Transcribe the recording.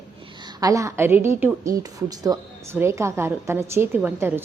అలా ready to eat ఫుడ్స్తో Surekha గారు తన చేతి వంట రుచి.